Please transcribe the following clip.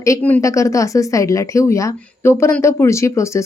1 मिनिटाकरता असंच साईडला ठेवूया, तोपर्यंत पुढची प्रोसेस.